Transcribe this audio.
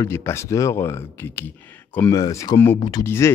Des pasteurs qui c'est comme Mobutu disait.